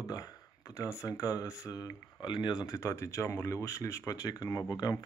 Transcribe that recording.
Da, puteam să aliniez întâi toate geamurile, ușile și după aceea când mă băgam.